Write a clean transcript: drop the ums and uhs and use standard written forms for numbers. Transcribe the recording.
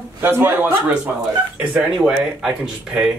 That's why he wants to risk my life. Is there any way I can just pay?